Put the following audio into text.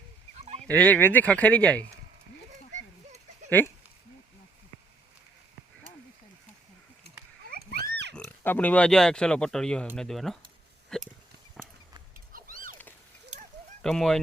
એ રીતે ખખેરી જાય કઈ આપણી બાજુ એક સેલો પટો રહ્યો નદવાનો ટમો.